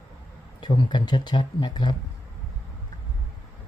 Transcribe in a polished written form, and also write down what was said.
ชมกันชัดๆนะครับ